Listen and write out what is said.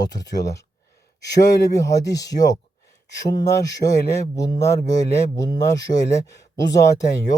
Oturtuyorlar. Şöyle bir hadis yok. Şunlar şöyle, bunlar böyle, bunlar şöyle, bu zaten yok.